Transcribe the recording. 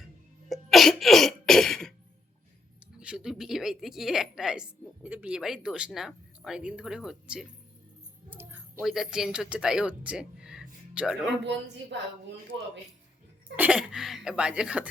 শুধু বিয়ে বাড়িতে গিয়ে একটা আইসক্রিম, এটা বিয়ে বাড়ির দোষ না, অনেকদিন ধরে হচ্ছে, ওয়েদার চেঞ্জ হচ্ছে তাই হচ্ছে। চলো। বোনজি বোন হবে। বাজে কথা।